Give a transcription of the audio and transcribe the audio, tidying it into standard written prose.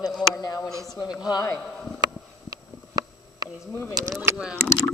Bit more now when he's swimming high. And he's moving really well.